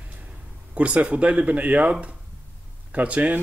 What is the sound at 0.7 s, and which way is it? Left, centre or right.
Speech, right.